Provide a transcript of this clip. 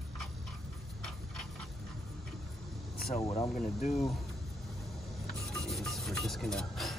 So what I'm gonna do is we're just gonna